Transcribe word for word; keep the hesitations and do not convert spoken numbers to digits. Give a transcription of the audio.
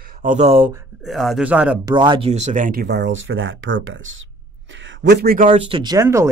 although uh, there's not a broad use of antivirals for that purpose. With regards to genital